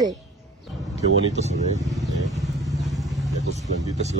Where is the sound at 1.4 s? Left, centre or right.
Right.